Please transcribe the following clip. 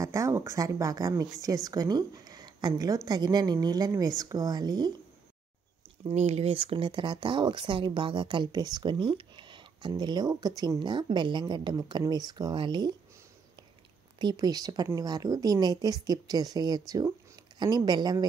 తర్వాత ఒకసారి బాగా మిక్స్ చేసుకొని అందులో తగిన నీళ్ళని వేసుకోవాలి. నీళ్ళు వేసుకున్న తర్వాత ఒకసారి బాగా కలిపేసుకొని అందులో ఒక చిన్న బెల్లం గడ్డ ముక్కను వేసుకోవాలి. తీపి ఇష్టపడని వారు దీన్ని అయితే స్కిప్ చేసేయచ్చు, కానీ బెల్లం.